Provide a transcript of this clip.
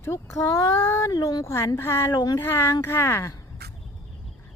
ทุกคนลุงขวัญพาหลงทางค่ะ